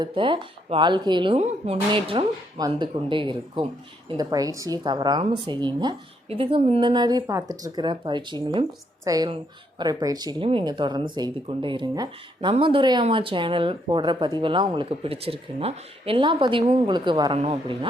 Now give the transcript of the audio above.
வாழ்க்கையிலும் முன்னேற்றம் வந்து கொண்டே இருக்கும். இந்த பயிற்சியை தவறாமல் செய்யுங்க. இதுக்கு முன்னாடி பார்த்துட்ருக்கிற பயிற்சிகளையும் செயல்முறை பயிற்சிகளையும் நீங்கள் தொடர்ந்து செய்து கொண்டே இருங்க. நம்ம துரையம்மா சேனல் போடுற பதிவெல்லாம் உங்களுக்கு பிடிச்சிருக்குன்னா, எல்லா பதிவும் உங்களுக்கு வரணும் அப்படின்னா.